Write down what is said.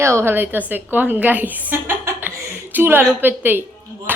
ফেলাইতেছে কোন গাইস চুলার উপরেতেই।